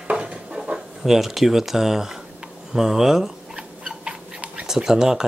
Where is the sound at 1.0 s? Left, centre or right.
Centre.